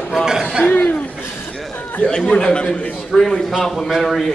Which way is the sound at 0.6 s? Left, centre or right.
Left.